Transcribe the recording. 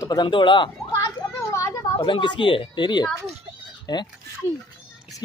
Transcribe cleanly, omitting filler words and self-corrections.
तो पतंग तो उड़ा। पतंग किसकी है? तेरी है? हैं?